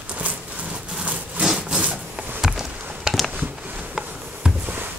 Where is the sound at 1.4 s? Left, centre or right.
Right.